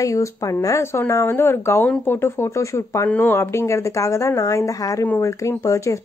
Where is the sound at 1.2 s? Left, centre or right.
Left.